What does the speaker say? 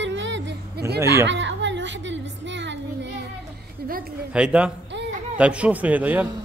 من أي؟ على أول وحده لبسناها البدلة. هيدا؟ طيب شوفي هيدا يلا.